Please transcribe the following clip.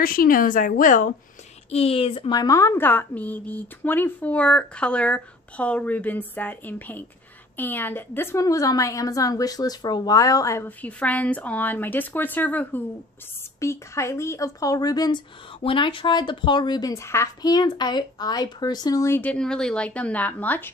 She knows I will, is my mom got me the 24 color Paul Rubens set in pink. And this one was on my Amazon wish list for a while. I have a few friends on my Discord server who speak highly of Paul Rubens. When I tried the Paul Rubens half pans, I personally didn't really like them that much.